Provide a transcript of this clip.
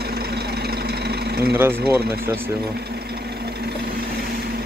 Він розгорне зараз його.